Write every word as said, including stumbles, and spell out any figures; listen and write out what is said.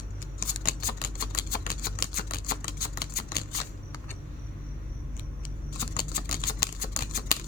(no speech)